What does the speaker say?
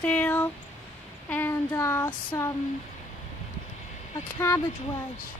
And a cabbage wedge.